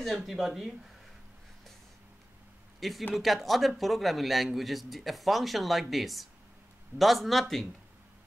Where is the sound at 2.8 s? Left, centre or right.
Centre.